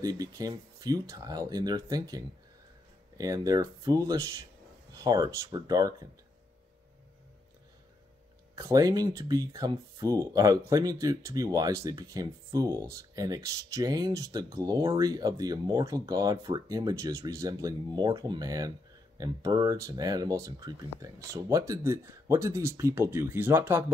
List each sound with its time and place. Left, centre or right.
0.0 s speech: centre
8.5 s speech: centre